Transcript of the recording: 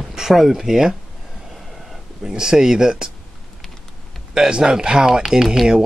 Probe here, we can see that there's no power in here.